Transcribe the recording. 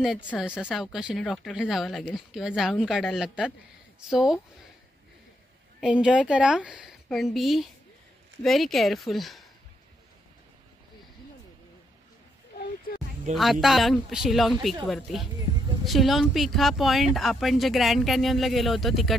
नाहीत सहसा, सावकाशीने डॉक्टरकडे जावं लागेल किंवा जाळून काढायला लागतात. सो एन्जॉय करा, पण be very careful. आता शिलाँग पीकवरती. शिलाँग पीक हा पॉइंट आपण जे ग्रँड कॅन्यनला गेलो होतो तिकडे.